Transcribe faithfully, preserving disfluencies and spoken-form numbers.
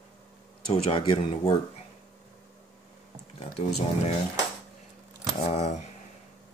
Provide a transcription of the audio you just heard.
Told you I get them to work. Got those on there. Uh,